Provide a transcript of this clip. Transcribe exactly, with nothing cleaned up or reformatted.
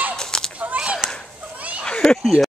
Yeah.